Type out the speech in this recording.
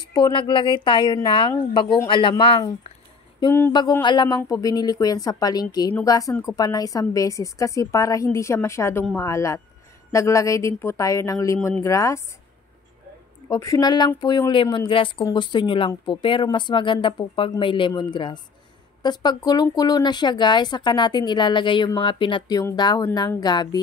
Po, naglagay tayo ng bagong alamang. Yung bagong alamang po, binili ko yan sa palengke. Hinugasan ko pa ng isang beses kasi para hindi siya masyadong maalat. Naglagay din po tayo ng lemongrass. Optional lang po yung lemongrass kung gusto nyo lang po. Pero mas maganda po pag may lemongrass. Tapos pag kulong-kulo na siya guys, saka natin ilalagay yung mga pinatuyong dahon ng gabi.